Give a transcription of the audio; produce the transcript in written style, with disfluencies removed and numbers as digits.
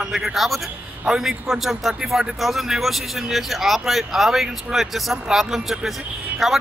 మన దగ్గర. కాకపోతే అవి మీకు కొంచెం 30-40 థౌసండ్ నెగోషియేషన్ చేసి ఆ వెహికల్స్ కూడా ఇచ్చేస్తాం ప్రాబ్లమ్ చెప్పేసి. కాబట్టి.